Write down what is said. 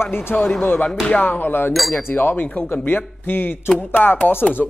Bạn đi chơi, đi bời, bắn bia hoặc là nhậu nhẹt gì đó mình không cần biết, thì chúng ta có sử dụng.